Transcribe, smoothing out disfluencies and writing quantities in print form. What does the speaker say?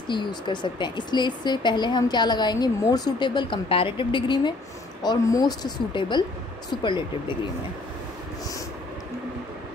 Use कर सकते हैं। इसलिए इससे पहले हम क्या लगाएंगे, more suitable comparative degree में और most suitable superlative degree में।